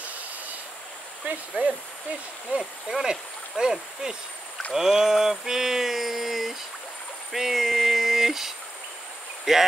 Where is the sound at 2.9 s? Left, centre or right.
Centre.